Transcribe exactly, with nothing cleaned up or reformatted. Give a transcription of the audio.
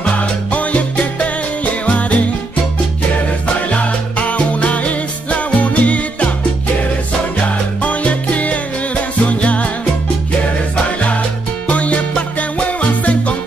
Oye, que te llevaré. ¿Quieres bailar? A una isla bonita. ¿Quieres soñar? Oye, quieres soñar. ¿Quieres bailar? Oye, pa' que vuelvas a encontrar.